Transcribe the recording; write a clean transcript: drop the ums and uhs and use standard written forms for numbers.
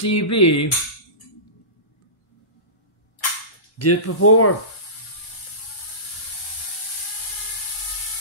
TV. Did before.